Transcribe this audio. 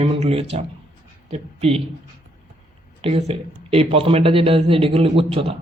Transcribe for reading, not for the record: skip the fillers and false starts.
বায়ুমণ্ডলীয় চাপ পি, ঠিক আছে। এই প্রথমেরটা যেটা আছে এটা হলো উচ্চতা।